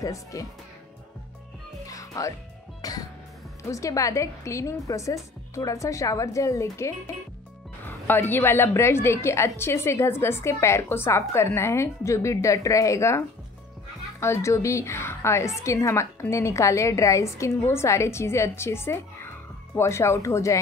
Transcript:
घस के। और उसके बाद है क्लीनिंग प्रोसेस। थोड़ा सा शावर जेल लेके और ये वाला ब्रश देके अच्छे से घस घस के पैर को साफ़ करना है। जो भी डर्ट रहेगा और जो भी स्किन हमने निकाले है, ड्राई स्किन, वो सारे चीज़ें अच्छे से वॉश आउट हो जाएंगी।